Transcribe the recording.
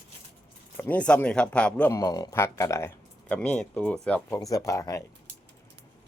ก็มีซ้ำนี่ครับ ภาพรวมหม่องพักก็ได้ก็มีตู้เสื้อผงเสื้อผ้าให้